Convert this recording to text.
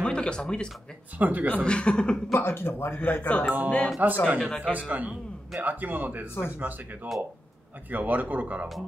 寒い時は寒いですからね。寒い時は寒い。まあ秋の終わりぐらいから。そうですね。確かに確かに。ね、秋物でずっと来ましたけど、秋が終わる頃からは。